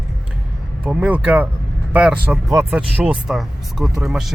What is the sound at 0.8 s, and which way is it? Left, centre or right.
Speech, centre.